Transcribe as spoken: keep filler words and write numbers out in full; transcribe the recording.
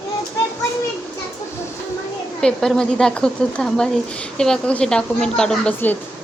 पेपरमध्ये दाखवतो, थांबा. हे हे बघा कसे डॉक्युमेंट काढून बसलेत.